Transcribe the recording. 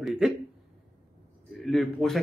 Ete. Le prosin